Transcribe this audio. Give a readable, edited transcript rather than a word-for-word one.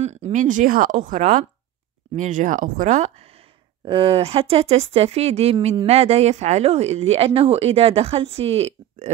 من جهة أخرى حتى تستفيدي من ماذا يفعله، لأنه إذا دخلت.